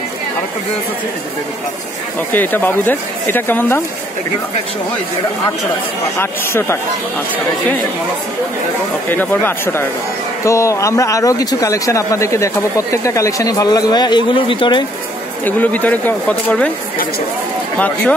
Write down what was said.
আরেকটা ড্রেস আছে, এই যে বেবি। ওকে, এটা বাবুদের। এটা কেমন দাম? এটা 800 টাকা। 800 টাকা। আচ্ছা, ওকে ওকে, এটা পড়বে 800 টাকা করে। তো আমরা আরো কিছু কালেকশন আপনাদেরকে দেখাবো, প্রত্যেকটা কালেকশনই ভালো লাগবে ভাইয়া। এগুলোর ভিতরে কত পড়বে? মাত্র।